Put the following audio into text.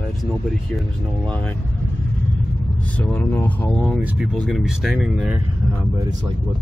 There's nobody here and there's no line. So I don't know how long these people's gonna be standing there, but it's like, what,